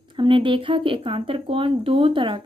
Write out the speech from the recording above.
हमने देखा कि एकांतर कोण दो तरह।